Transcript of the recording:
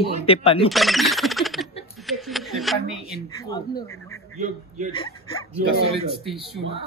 Tiffany. Tiffany and Co. Gasoline station.